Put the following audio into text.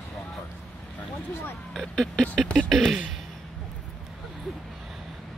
Wrong card. 1, 2, 1.